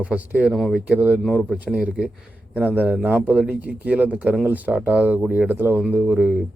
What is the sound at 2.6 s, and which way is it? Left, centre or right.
Speech, right.